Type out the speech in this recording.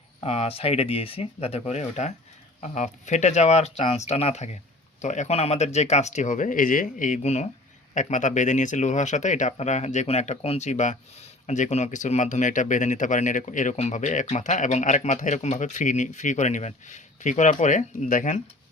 সাইডে দিয়েছি যাতে করে ওটা ফেটে যাওয়ার চান্সটা না থাকে। তো এখন আমাদের যে কাজটি হবে, এই যে এইগুলো এক মাথা বেঁধে নিয়েছে লোহার সাথে, এটা আপনারা যে কোনো একটা কঞ্চি বা যে কোনো কিছুর মাধ্যমে এটা বেঁধে নিতে পারেন এরকমভাবে এক মাথা, এবং আরেক মাথা এরকমভাবে ফ্রি করে নেবেন। ফ্রি করার পরে দেখেন।